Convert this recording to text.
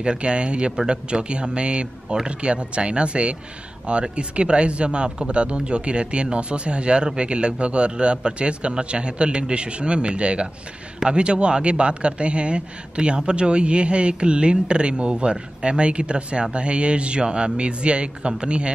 लेकर के आए हैं ये प्रोडक्ट जो कि हमें ऑर्डर किया था चाइना से, और इसकी प्राइस जब मैं आपको बता दूं जो कि रहती है 900 से 1000 रुपये के लगभग, और परचेज़ करना चाहें तो लिंक डिस्क्रिप्शन में मिल जाएगा। अभी जब वो आगे बात करते हैं तो यहाँ पर जो ये है एक lint remover MI की तरफ से आता है। ये मीजिया एक कंपनी है।